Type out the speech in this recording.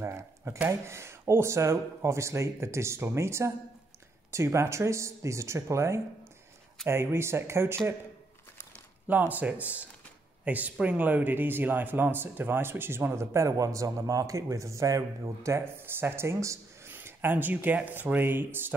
There, okay? Also, obviously, the digital meter, two batteries, these are AAA, a reset code chip, lancets, a spring-loaded EasyLife lancet device, which is one of the better ones on the market with variable depth settings, and you get three